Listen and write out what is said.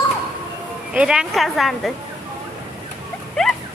Eren kazandı.